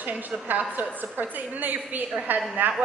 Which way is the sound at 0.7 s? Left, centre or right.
Right.